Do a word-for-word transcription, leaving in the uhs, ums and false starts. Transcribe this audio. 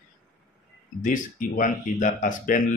This one is the Aspen.